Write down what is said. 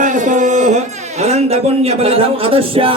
అనంత పుణ్య ఫలదం అదశ్య.